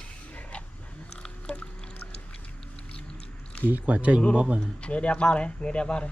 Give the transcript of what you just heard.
Tí quả chanh bóp vào này. Người đẹp bao đấy, người đẹp bao đấy.